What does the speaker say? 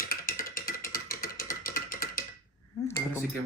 Зараз яке.